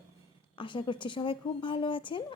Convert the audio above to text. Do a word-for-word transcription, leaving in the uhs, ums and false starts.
আশা করছি সবাই খুব ভালো আছেন।